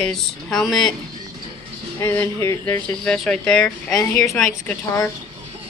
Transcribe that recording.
His helmet, and then here there's his vest right there. And here's Mike's guitar.